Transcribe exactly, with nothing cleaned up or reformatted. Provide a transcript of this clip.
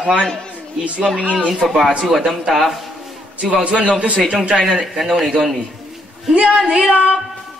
Khan Isua mingin in fapa chu adam ta chu wang chuan lom tu sei tong chai na kan lo nei don mi. Nia ni la.